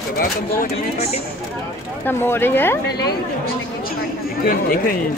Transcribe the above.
Welke bollen meepakken? Dat morgen, hè? Ik kun.